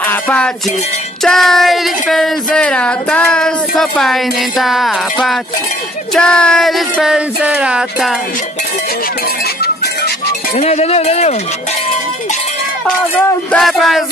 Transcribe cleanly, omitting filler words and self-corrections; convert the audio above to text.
Apache, chay dispenserata, sopayninta apachi, chay dispenserata. De nuevo, de nuevo, de nuevo. Tapas.